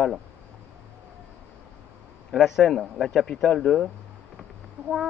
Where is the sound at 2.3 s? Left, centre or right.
Centre.